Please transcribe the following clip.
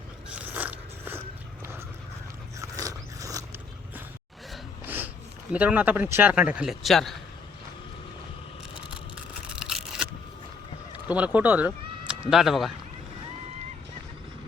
मित्रांनो, आतापर्यंत चार कांड्या खाल्ल्या, चार. तुम्हाला खोटं वाटलं दादा बघा.